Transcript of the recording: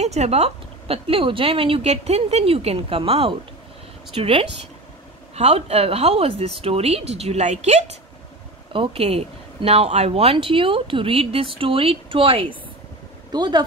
जब आप पतले हो जाएं, when you get thin, then you can come out. Students, how was this story? Did you like it? Okay, now I want you to read this story twice. दो।